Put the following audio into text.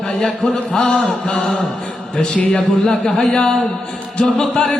এখন ফাঁকা, দেশে আগুন লাগাইয়া জনতার।